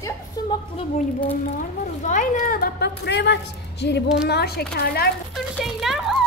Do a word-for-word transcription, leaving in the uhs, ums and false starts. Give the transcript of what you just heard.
Biliyor musun? Bak burada bonibonlar var uzaylı. Bak bak buraya bak. Jelibonlar, şekerler, bir sürü şeyler var.